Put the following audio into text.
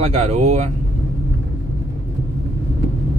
Garoa.